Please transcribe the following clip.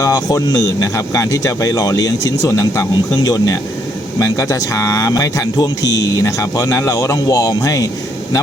ข้นหนืดนะครับ การที่จะไปหล่อเลี้ยงชิ้นส่วนต่างๆของเครื่องยนต์เนี่ย มันก็จะช้าไม่ทันท่วงทีนะครับ เพราะฉะนั้นเราก็ต้อง warm ให้น้ำ